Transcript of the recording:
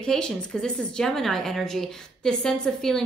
Because this is Gemini energy, this sense of feeling.